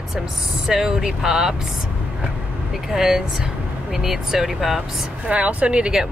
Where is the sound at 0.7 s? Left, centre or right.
Centre.